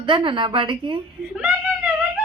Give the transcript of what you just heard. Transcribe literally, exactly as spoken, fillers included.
వద్దన్న నా బడికి.